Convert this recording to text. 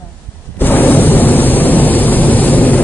(no speech)